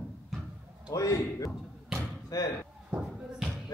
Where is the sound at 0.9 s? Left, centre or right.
Left.